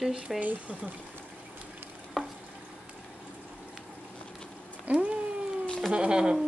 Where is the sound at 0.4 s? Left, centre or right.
Right.